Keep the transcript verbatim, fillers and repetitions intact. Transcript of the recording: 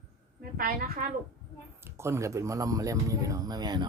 ไม่ไปนะคะลูก คนก็เป็นหมอลำมาเล่มนี่พี่น้องนะแม่เนาะ